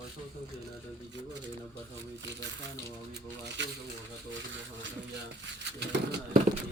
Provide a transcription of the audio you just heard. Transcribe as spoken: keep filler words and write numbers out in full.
โสสังเสนาตันติจิวะเหนะปัทวีติรัชาโนวิปวาโตสวะคโตสมุหะนยาเอนะ